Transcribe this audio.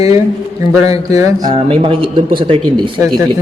Yun, yung barangay clearance? May makikita doon po sa 13 days. I-click.